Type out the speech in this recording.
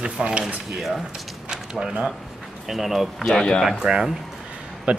The funnel is here, blown up, and on a darker background. But